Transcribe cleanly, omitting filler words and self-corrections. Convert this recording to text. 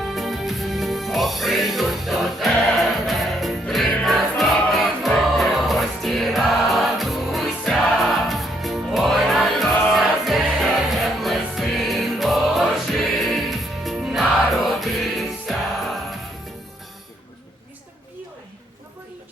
Містом білий, новорічний.